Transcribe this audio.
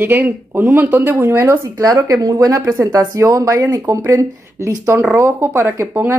Lleguen con un montón de buñuelos y claro que muy buena presentación. Vayan y compren listón rojo para que pongan.